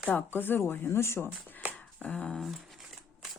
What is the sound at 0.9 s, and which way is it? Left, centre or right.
Speech, left.